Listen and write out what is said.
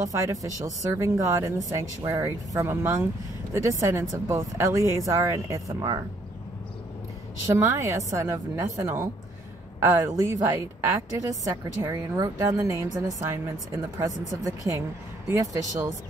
Qualified officials serving God in the sanctuary from among the descendants of both Eleazar and Ithamar. Shemaiah, son of Nethanel, a Levite, acted as secretary and wrote down the names and assignments in the presence of the king, the officials,